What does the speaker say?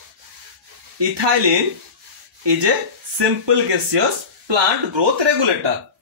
Ethylene is a simple gaseous plant growth regulator.